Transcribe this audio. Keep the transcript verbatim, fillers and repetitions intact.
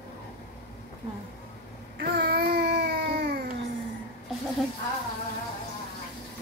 Ah.